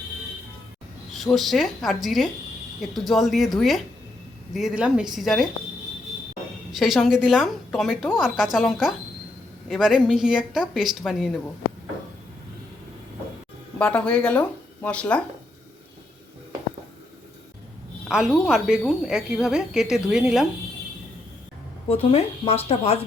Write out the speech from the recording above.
সর্ষে আর জিরে একটু জল দিয়ে ধুয়ে দিয়ে দিলাম মিক্সি জারে। সেই সঙ্গে দিলাম টমেটো আর কাঁচা লঙ্কা। এবারে মিহি একটা পেস্ট বানিয়ে নেব। বাটা হয়ে গেল মশলা। আলু আর বেগুন একইভাবে কেটে ধুয়ে নিলাম। প্রথমে মাছটা ভাজব।